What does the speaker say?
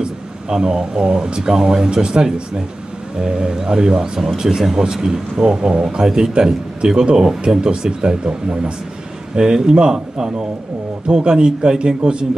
時間を延長したりですね、あるいはその抽選方式を変えていったりということを検討していきたいと思います。今10日に1回健康診断。